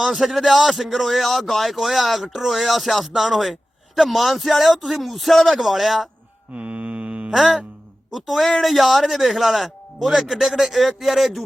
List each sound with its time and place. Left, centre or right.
0.0 s speech: centre
6.5 s mantra: right
7.3 s speech: centre